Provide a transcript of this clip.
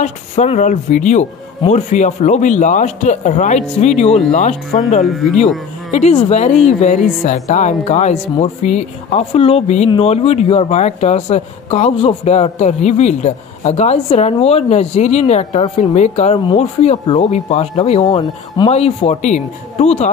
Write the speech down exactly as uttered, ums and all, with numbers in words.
Last funeral video. Murphy Afolabi last rites video, last funeral video. It is very very sad time, guys. Murphy Afolabi, Nollywood Yoruba actors, cause of death revealed. Uh, guys, renowned Nigerian actor filmmaker Murphy Afolabi passed away on May fourteenth, two thousand.